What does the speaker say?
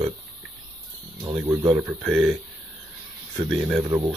But I think we've got to prepare for the inevitable.